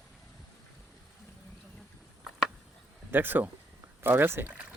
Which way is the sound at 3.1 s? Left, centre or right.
Right.